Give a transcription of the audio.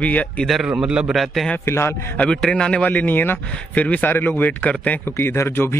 भी इधर मतलब रहते हैं। फिलहाल अभी ट्रेन आने वाली नहीं है ना, फिर भी सारे लोग वेट करते हैं क्योंकि इधर जो भी।